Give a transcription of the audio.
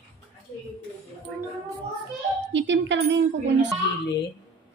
Itim talaga yung kuko niya. Gili.